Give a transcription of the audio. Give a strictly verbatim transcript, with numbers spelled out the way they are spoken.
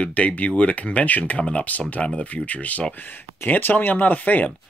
Debut at a convention coming up sometime in the future, so can't tell me I'm not a fan.